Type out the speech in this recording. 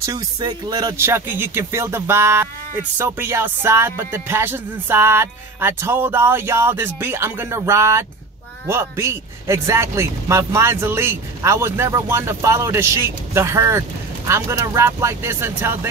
Too sick, little Chucky, you can feel the vibe. It's soapy outside, but the passion's inside. I told all y'all this beat I'm gonna ride. What beat? Exactly. My mind's elite. I was never one to follow the sheep, the herd. I'm gonna rap like this until they